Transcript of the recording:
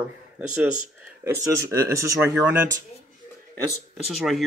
This is right here on it. This is right here.